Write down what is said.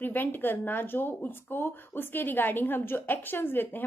Prevent करना, जो उसको उसके रिगार्डिंग हम जो एक्शंस लेते हैं।